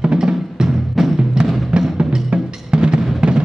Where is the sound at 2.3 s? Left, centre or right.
Right.